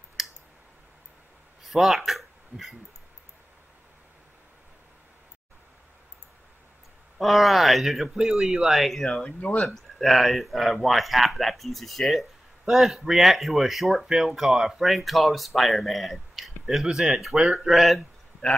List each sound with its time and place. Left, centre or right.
0.2 s clicking: centre
1.7 s speech: centre
7.2 s speech: centre
8.3 s speech: centre
8.6 s speech: centre
9.1 s speech: left
9.8 s speech: centre